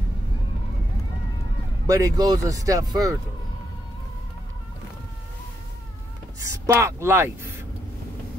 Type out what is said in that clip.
But it goes a step further. Spark life.